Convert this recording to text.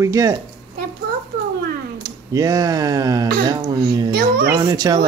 We get? The purple one. Yeah, that one is Donatello.